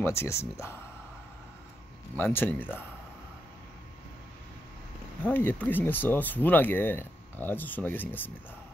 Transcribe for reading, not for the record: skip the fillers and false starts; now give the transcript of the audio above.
마치겠습니다. 만천입니다. 아, 예쁘게 생겼어. 순하게, 아주 순하게 생겼습니다.